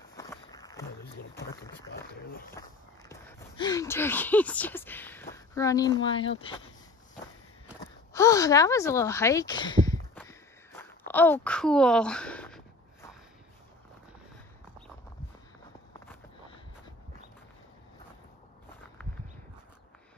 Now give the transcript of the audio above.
Yeah, there's a little parking spot there. Turkey's just running wild. Oh, that was a little hike. Oh, cool.